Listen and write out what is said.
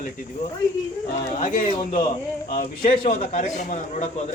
ಇಟ್ಟಿದ್ದೀವಿ. ಹಾಗೆ ಒಂದು ವಿಶೇಷವಾದ ಕಾರ್ಯಕ್ರಮ ನೋಡಕ್ ಹೋದ್ರೆ.